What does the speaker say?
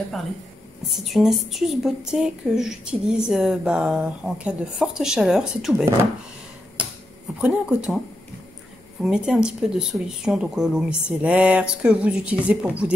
Parler. C'est une astuce beauté que j'utilise en cas de forte chaleur. C'est tout bête, hein. Vous prenez un coton, vous mettez un petit peu de solution, donc l'eau micellaire, ce que vous utilisez pour vous